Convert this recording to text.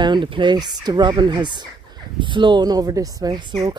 Around the place, the robin has flown over this way, so.